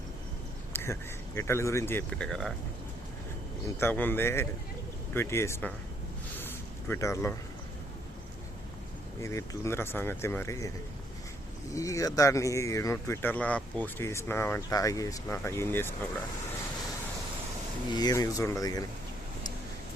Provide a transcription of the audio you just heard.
Airtel గురించి చెప్పిన కదా, ఇంతకుముందే ట్వీట్ చేసిన ట్విట్టర్లో, ఇది ఇట్లుందిరా సంగతి. మరి ఇక దాన్ని నువ్వు ట్విట్టర్లో పోస్ట్ చేసినా, ట్యాగ్ చేసినా, ఏం చేసినా కూడా ఏం యూజ్ ఉండదు. కానీ.